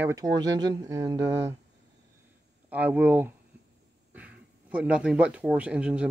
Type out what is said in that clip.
Have a Taurus engine, and I will put nothing but Taurus engines in.